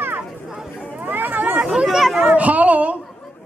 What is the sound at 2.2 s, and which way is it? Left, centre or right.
Speech, right.